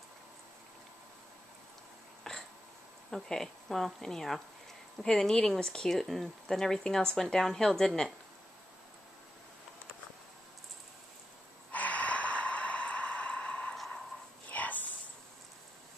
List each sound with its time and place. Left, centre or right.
2.3 s hiccup: centre
3.1 s speech: centre
11.7 s snort: left
13.7 s a sound: centre
14.5 s whispering: left